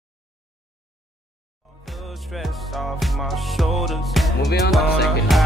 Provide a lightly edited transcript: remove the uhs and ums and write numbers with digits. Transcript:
Moving on to the second.